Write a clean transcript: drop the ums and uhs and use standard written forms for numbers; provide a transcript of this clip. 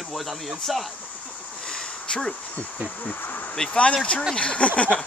Woods on the inside. True. They find their tree.